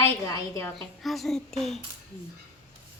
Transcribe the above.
काय ग आई देवा काय? असं ते.